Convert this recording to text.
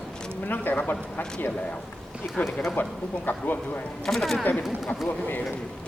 มันนอกจากรับบทนักเขียนแล้ว อีกส่วนหนึ่งคือรับบทผู้กำกับร่วมด้วยถ้าไม่ตัดสินใจเป็นผู้กำกับร่วมพี่เมย์เรื่องนี้